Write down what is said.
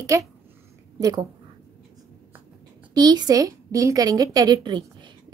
ठीक है, देखो टी से डील करेंगे टेरिटरी।